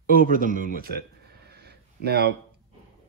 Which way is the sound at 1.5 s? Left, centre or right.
Right.